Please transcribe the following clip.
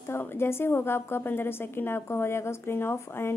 तो जैसे होगा आपका 15 सेकंड आपका हो जाएगा screen off. And.